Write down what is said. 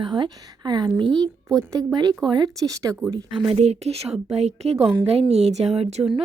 হয়, আর আমি প্রত্যেকবারই করার চেষ্টা করি। আমাদেরকে সবাইকে গঙ্গায় নিয়ে যাওয়ার জন্য।